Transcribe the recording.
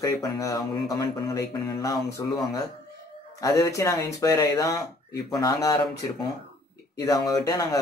பண்ணுங்க, அவங்களும் கமெண்ட் பண்ணுங்க, லைக் பண்ணுங்கலாம் அவங்க சொல்லுவாங்க. அதை வச்சு நாங்கள் இன்ஸ்பயர் ஆகி தான் இப்போ நாங்கள் ஆரம்பிச்சிருக்கோம். இது அவங்ககிட்ட நாங்கள்.